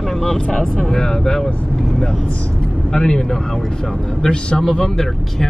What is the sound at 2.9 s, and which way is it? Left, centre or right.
Speech, centre.